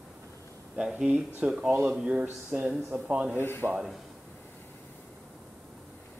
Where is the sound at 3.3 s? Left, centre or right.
Left.